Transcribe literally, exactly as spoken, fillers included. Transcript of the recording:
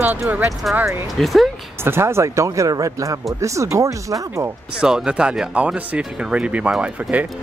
I'll do a red Ferrari. You think? Natalia's like, don't get a red Lambo. This is a gorgeous Lambo. So, Natalia, I want to see if you can really be my wife, okay?